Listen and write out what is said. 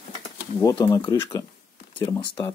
Вот она, крышка термостата.